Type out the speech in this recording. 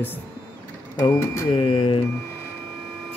ئەو.